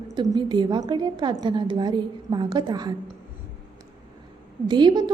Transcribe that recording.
तुम्ही देवाकडे प्रार्थनाद्वारे मागत आहात. देव.